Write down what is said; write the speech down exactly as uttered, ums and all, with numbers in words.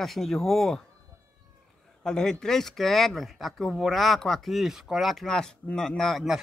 Assim de rua. Eu levei três quebras, aqui o buraco, aqui, escolar aqui nas, na, na, nas.